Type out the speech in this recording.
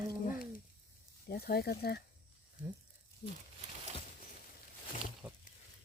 เดี๋ยวถอยกันจ้ะ ครับ